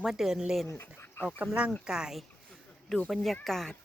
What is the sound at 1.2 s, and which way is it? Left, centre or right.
Speech, left.